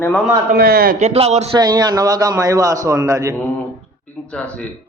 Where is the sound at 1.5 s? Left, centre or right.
Right.